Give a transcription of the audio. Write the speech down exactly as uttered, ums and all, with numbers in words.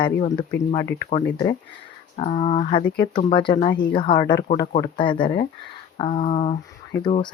ಒಂದು ಪಿನ್ ಮಾಡಿ ಇಟ್ಕೊಂಡಿದ್ರೆ ಅದಕ್ಕೆ ತುಂಬ ಜನ ಈಗ ಆರ್ಡರ್ ಕೂಡ ಕೊಡ್ತಾ ಇದ್ದಾರೆ. ಇದು.